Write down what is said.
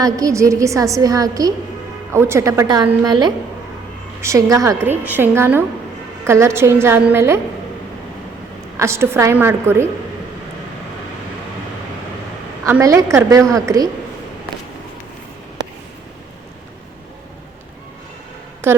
ಹಾಕಿ, ಜೀರಿಗೆ ಸಾಸಿವೆ ಹಾಕಿ, ಅವು ಚಟಪಟ ಅಂದಮೇಲೆ ಶೇಂಗಾ ಹಾಕಿರಿ. ಶೇಂಗಾನು ಕಲರ್ ಚೇಂಜ್ ಆದಮೇಲೆ ಅಷ್ಟು ಫ್ರೈ ಮಾಡ್ಕೊರಿ. ಆಮೇಲೆ ಕರಿಬೇವು ಹಾಕಿರಿ.